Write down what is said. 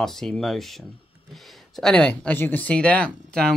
rcmotion. So anyway, as you can see there, down